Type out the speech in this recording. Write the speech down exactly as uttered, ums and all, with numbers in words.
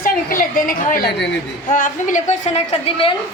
আমি plate দেনে খাওয়াইলাম। Plate এনে দিই। হ্যাঁ, আপনি বিলে কইছেন একটা দিবেন।